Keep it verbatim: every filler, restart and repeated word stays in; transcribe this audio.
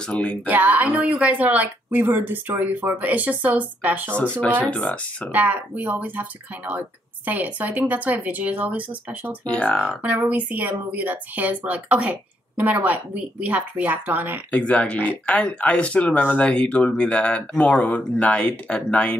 Link that Yeah, I know you guys are like, we've heard this story before, but it's just so special to so special us, to us so. that we always have to kind of like say it. So I think that's why Vijay is always so special to us. Yeah. Whenever we see a movie that's his, we're like, okay, no matter what, we, we have to react on it. Exactly. And I still remember that he told me that tomorrow night at nine.